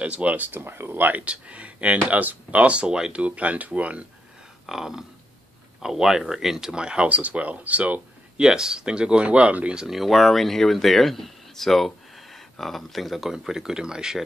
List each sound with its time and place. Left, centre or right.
0.0 s speech: right
0.5 s speech: right
1.2 s speech: right
4.6 s speech: centre
7.1 s speech: right
8.4 s speech: centre
9.8 s speech: centre